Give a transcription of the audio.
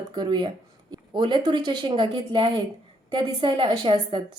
करूया. ओल्या तुरीच्या शेंगा घेतल्या आहेत, त्या दिसायला अशा असतात.